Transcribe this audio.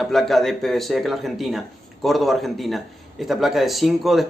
Placa de PVC acá en la Argentina, Córdoba, Argentina. Esta placa de 5.